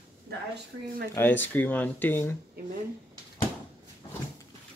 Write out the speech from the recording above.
The ice cream, I think. Ice cream and thing. Amen.